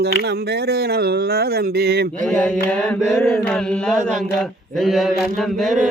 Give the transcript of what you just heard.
நம்பேரு நல்ல தம்பி. என் பேரு நல்லதங்க, எங்க அண்ணன் பேரு.